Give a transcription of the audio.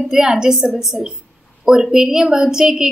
Adjustable shelf. ஒரு பெரிய birthday cake.